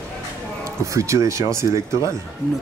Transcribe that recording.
Aux futures échéances électorales.